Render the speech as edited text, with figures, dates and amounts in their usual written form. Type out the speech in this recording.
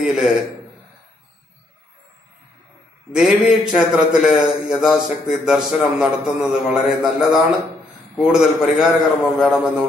ദേവീ ക്ഷേത്രത്തില് യഥാശക്തി ദർശനം നടത്തുന്നത് വളരെ നല്ലതാണ്. കൂടുതൽ പരിഹാരകർമ്മം വേണമെന്ന്.